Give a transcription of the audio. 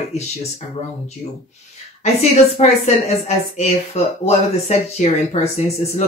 Issues around you. I see this person as if whoever the Sagittarian person is, is